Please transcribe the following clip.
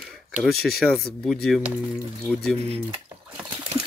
Короче, сейчас будем.